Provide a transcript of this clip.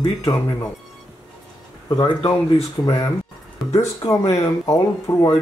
Terminal. Write down this command. This command I will provide.